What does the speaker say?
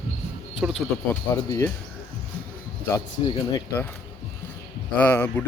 ছোট ছোট পথ পাড়ি দিয়ে যাচ্ছি। এখানে একটা।